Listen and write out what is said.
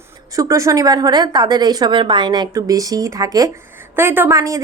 শুক্র শনিবার হলে তাদের এইসবের বায়না একটু বেশিই থাকে। তো এই তো বানিয়ে।